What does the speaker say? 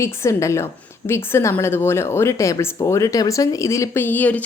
Vicks ഉണ്ടല്ലോ, Vicks നമ്മളിതുപോലെ ഒരു table spoon ഇതിലിപ്പോൾ ഈ ഒരു